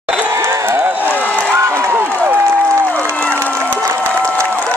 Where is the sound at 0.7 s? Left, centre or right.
Right.